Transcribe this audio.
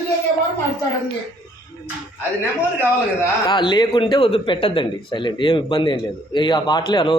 అది నెంబర్ కావాలి కదా. లేకుంటే వద్దు, పెట్టద్దండి, సైలెంట్, ఏం ఇబ్బంది ఏం లేదు. ఆ పాటలే.